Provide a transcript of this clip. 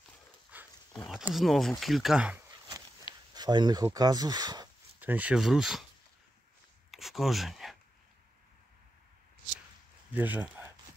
A to znowu kilka fajnych okazów. Ten się wrósł w korzeń. Bierzemy.